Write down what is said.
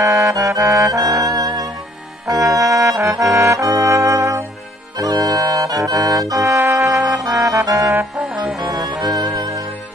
(no speech)